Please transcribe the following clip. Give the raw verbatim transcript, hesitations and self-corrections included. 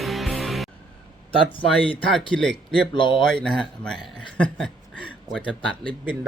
ตัดไฟท่าขี้เหล็กเรียบร้อยนะฮะแหม กว่าจะตัดริบบิ้น